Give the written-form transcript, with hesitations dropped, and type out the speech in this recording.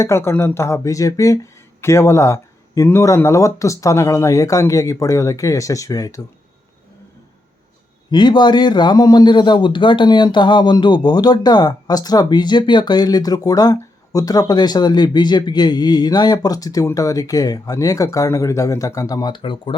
ಕಳ್ಕೊಂಡಂತಹ BJP ಕೇವಲ 240 ಸ್ಥಾನಗಳನ್ನು ಏಕಾಂಗಿಯಾಗಿ ಪಡೆಯೋದಕ್ಕೆ ಯಶಸ್ವಿಯಾಯಿತು. ಈ ಬಾರಿ ರಾಮ ಮಂದಿರದ ಉದ್ಘಾಟನೆಯಂತಹ ಒಂದು ಬಹುದೊಡ್ಡ ಅಸ್ತ್ರ ಬಿಜೆಪಿಯ ಕೈಯಲ್ಲಿದ್ದರೂ ಕೂಡ ಉತ್ತರ ಪ್ರದೇಶದಲ್ಲಿ ಬಿಜೆಪಿಗೆ ಈ ಹೀನಾಯ ಪರಿಸ್ಥಿತಿ ಉಂಟಾಗೋದಕ್ಕೆ ಅನೇಕ ಕಾರಣಗಳಿದ್ದಾವೆ ಅಂತಕ್ಕಂಥ ಮಾತುಗಳು ಕೂಡ.